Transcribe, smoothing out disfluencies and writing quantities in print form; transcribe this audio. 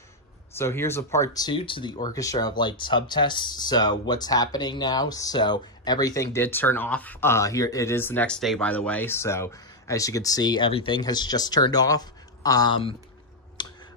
So here's a part two to the Orchestra of Lights hub test. So what's happening now? So everything did turn off. Here it is the next day, by the way. So as you can see, everything has just turned off.